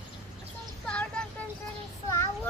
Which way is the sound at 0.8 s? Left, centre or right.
Centre.